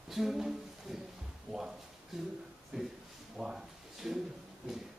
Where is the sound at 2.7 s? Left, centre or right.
Centre.